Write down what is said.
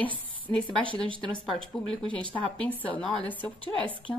Nesse bastidão de transporte público, gente, tava pensando, olha, se eu tivesse que